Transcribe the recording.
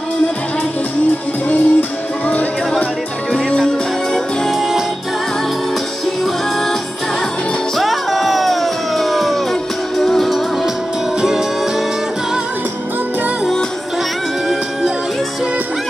Terus kita bakal diterjunin satu-satu. Wow!